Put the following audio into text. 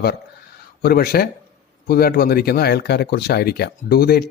അവർ ഒരു പക്ഷേ പുതുതായിട്ട് വന്നിരിക്കുന്ന അയൽക്കാരെക്കുറിച്ചായിരിക്കാം. Do they